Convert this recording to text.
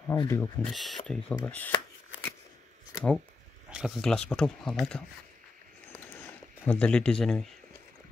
How do you open this? There you go, guys. Oh, it's like a glass bottle. I like that. Well, the lid is anyway.